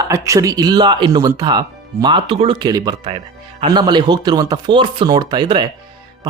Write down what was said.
ಅಚ್ಚರಿ ಇಲ್ಲ ಎನ್ನುವಂತಹ ಮಾತುಗಳು ಕೇಳಿ ಬರ್ತಾ ಇದೆ. ಅಣ್ಣಾಮಲೈ ಹೋಗ್ತಿರುವಂಥ ಫೋರ್ಸ್ ನೋಡ್ತಾ ಇದ್ರೆ.